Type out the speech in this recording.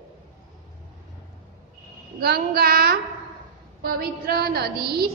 ગંગા પવિત્ર નદી.